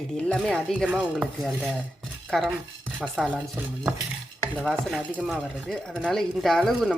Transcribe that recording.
இது எல்லாமே அதிகமாக உங்களுக்கு அந்த கரம் மசாலான்னு சொல்லுவோம்ல, அந்த வாசனை அதிகமாக வர்றது. அதனால் இந்த அளவு.